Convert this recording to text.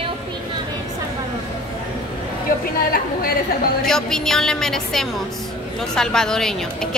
¿Qué opina de El Salvador? ¿Qué opina de las mujeres salvadoreñas? ¿Qué opinión le merecemos los salvadoreños? Es que